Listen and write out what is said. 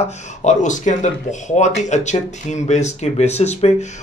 और उसके अंदर बहुत ही अच्छे थीम बेस के बेसिस पे।